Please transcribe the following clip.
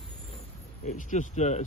It's just a